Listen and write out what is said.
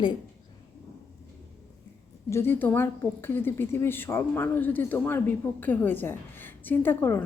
যদি তোমার পক্ষে, যদি পৃথিবীর সব মানুষ যদি তোমার বিপক্ষে হয়ে যায়, চিন্তা করো না।